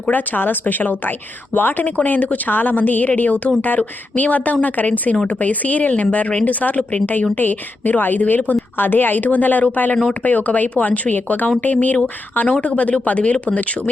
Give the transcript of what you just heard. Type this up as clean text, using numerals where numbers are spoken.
కూడా చాలా స్పెషల్ అవుతాయి. వాటిని కొనేందుకు చాలా మంది రెడీ అవుతూ ఉంటారు. మీ వద్ద ఉన్న కరెన్సీ నోటుపై సీరియల్ నెంబర్ 2 సార్లు ప్రింట్ అయి ఉంటే మీరు 5,000 అదే 500 రూపాయల నోటుపై ఒకవైపు అంచు ఎక్కువగా ఉంటే మీరు ఆ నోటుకు బదులు 10,000 పొందొచ్చు.